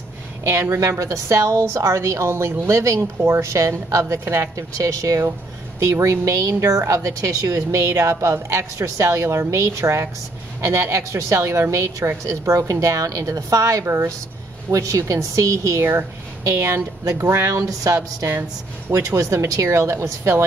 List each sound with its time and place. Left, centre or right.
0.5 s a woman's voice: right
2.6 s a woman's voice: right
4.7 s a woman's voice: right
5.8 s a woman's voice: right
13.8 s a woman's voice: right
14.7 s a woman's voice: right
17.3 s a woman's voice: right
17.6 s a woman's voice: right
18.9 s a woman's voice: right